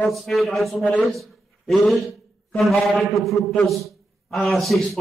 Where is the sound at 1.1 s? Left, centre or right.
Centre.